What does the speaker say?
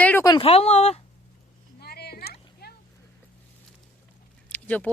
એડું કોણ ખાવું હવે? જો.